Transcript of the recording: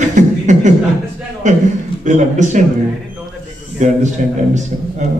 They'll understand. They understand. They understand.